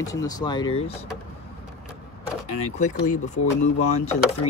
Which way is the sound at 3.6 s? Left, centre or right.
Left.